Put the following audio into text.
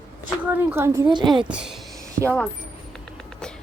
Çıkarayım kankiler. Evet. Yalan.